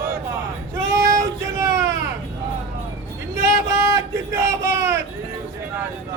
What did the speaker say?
Shiv Sena जिंदाबाद, जिंदाबाद.